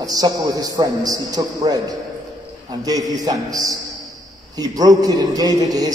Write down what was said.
At supper with his friends, he took bread and gave you thanks. He broke it and gave it to his